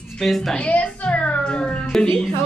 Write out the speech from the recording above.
Space time. Yes, sir. Yeah.